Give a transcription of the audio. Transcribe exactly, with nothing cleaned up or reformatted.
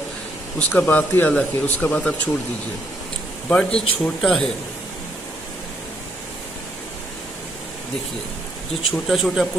उसका बात ही अलग है, उसका बात आप छोड़ दीजिए। बट जो छोटा है, देखिए जो छोटा छोटा आपको।